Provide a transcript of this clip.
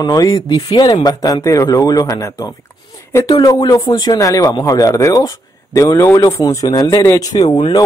No difieren bastante de los lóbulos anatómicos. Estos lóbulos funcionales vamos a hablar de dos, de un lóbulo funcional derecho y de un